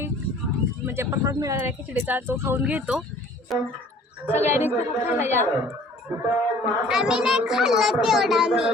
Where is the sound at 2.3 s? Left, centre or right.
Right.